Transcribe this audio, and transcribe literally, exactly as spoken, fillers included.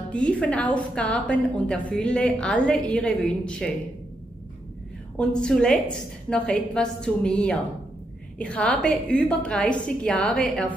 Aufgaben und erfülle alle Ihre Wünsche. Und zuletzt noch etwas zu mir. Ich habe über dreißig Jahre